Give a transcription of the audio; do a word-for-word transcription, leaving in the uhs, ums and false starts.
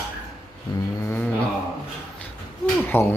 อืม ห้อง